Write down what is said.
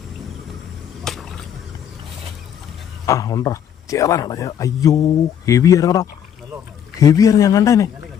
ആ ഉണ്ടടാ, ചേറാനാടാ. അയ്യോ, ഹെവി ആയിരുന്നടാ, ഹെവി ആയിരുന്നു. ഞാൻ കണ്ടേനെ.